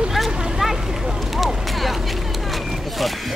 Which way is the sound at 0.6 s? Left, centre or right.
Centre.